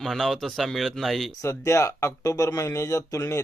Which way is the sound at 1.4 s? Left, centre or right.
Left.